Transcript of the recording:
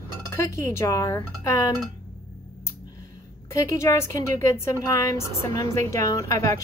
Cookie jar. Cookie jars can do good sometimes. Sometimes they don't.